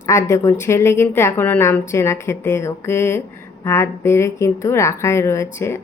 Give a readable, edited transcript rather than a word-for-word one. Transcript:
আর দেখুন ছেলে কিন্তু এখনও নামছে না খেতে, ওকে ভাত বেড়ে কিন্তু রাখাই রয়েছে।